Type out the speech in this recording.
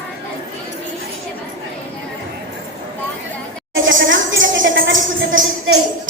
Jakanam tidak kita takkan ikut.